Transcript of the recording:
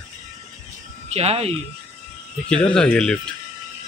क्या है ये? ये किधर था ये लिफ्ट?